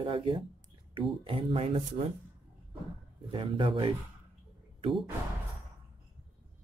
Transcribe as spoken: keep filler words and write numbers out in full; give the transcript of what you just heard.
आ गया two n minus one lambda by two.